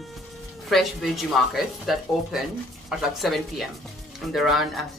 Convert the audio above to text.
Fresh veggie markets that open at like 7 p.m. and they run as